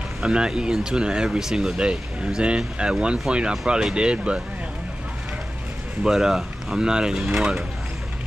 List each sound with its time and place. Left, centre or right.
0.2 s speech: centre
6.0 s speech: centre